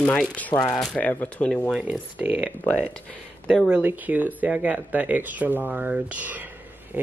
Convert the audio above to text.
Might try Forever 21 instead, but they're really cute. See, I got the extra large.